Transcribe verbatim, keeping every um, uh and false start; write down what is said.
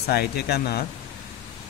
Side ekkanot.